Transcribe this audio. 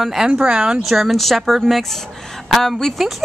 And brown German Shepherd mix. We think